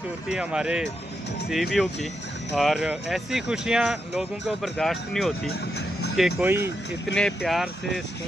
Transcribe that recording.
खूबसूरती हमारे सी व्यू की, और ऐसी खुशियाँ लोगों को बर्दाश्त नहीं होती कि कोई इतने प्यार से।